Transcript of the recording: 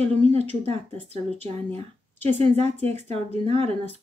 Lumină ciudată strălucea în ea! Ce senzație extraordinară născu.